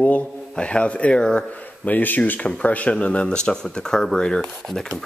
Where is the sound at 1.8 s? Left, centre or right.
Left.